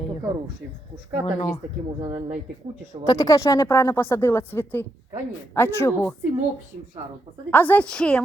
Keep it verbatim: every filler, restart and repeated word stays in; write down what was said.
То хороший в кушка, там Воно. Є такі, можна на- знайти кучі, що вони. Та ти кажеш, що я неправильно посадила цвіти. Конечно. Ну, А чого? З цим общим шаром посадити. А зачем?